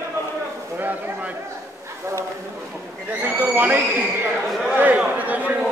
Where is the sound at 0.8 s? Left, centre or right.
Right.